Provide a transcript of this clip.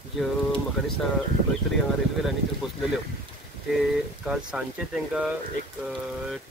ज्यो म्हाका दिसता खंय तरी हांगा रेल्वे लायनीचेर बसलेल्यो, ते काल सांजचे तांकां एक.